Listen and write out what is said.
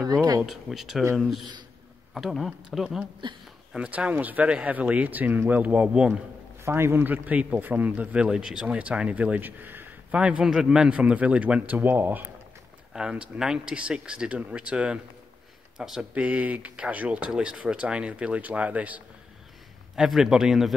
Road, which turns, I don't know. And the town was very heavily hit in World War I. 500 people from the village, it's only a tiny village, 500 men from the village went to war, and 96 didn't return. That's a big casualty list for a tiny village like this. Everybody in the